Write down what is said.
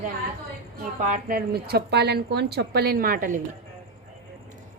మీ partner మీకు చెప్పాలనుకోని చెప్పలేని మాటలు ఇవి.